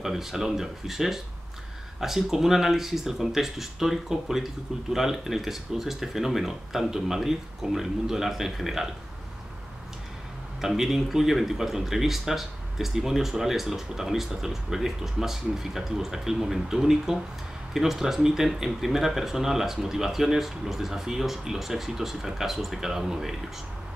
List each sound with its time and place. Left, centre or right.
0.0 s speech: centre
10.6 s speech: centre